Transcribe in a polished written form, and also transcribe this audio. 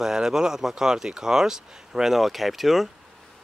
Available at McCarthy Cars, Renault Captur.